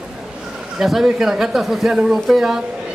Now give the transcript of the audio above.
Ya sabéis que la Carta Social Europea